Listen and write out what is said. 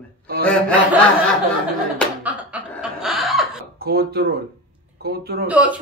Kontrol. Kontrol.